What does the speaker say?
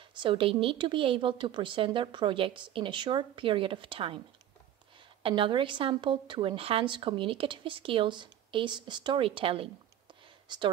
So they need to be able to present their projects in a short period of time. Another example to enhance communicative skills is storytelling.